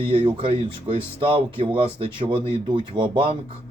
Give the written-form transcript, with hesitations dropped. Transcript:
Української ставки, власне, чи вони йдуть ва-банк.